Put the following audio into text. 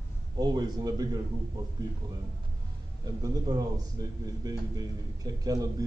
Always in a bigger group of people, and the liberals, they cannot be.